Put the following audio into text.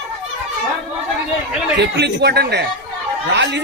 భారత మాతాకి జై. వెళ్ళండి. చెప్పులు ఇచ్చి కొట్టండి. రాళ్ళు.